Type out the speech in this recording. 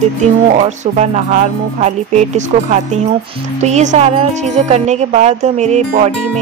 देती हूँ और सुबह नहार मुँह खाली पेट इसको खाती हूँ। तो ये सारा चीज़ें करने के बाद मेरे बॉडी में।